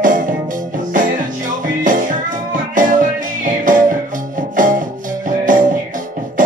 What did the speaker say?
Say that you'll be true and never leave me blue. Susie Q.